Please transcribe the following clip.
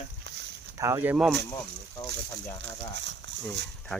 เท้ายายม่อม ม่อมนี่เขาไปทำยาห้าราก นี่เท้า